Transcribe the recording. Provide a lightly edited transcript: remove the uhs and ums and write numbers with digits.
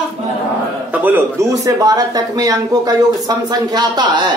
तो बोलो 2 से 12 तक में अंकों का योग सम संख्या आता है।